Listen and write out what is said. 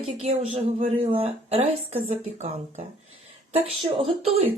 Як я вже говорила, райська запіканка. Так що готуйте.